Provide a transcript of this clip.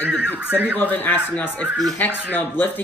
Some people have been asking us if the Hexnub lifting